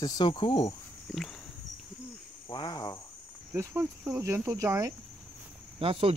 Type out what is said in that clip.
This is so cool. Wow. This one's a little gentle giant. Not so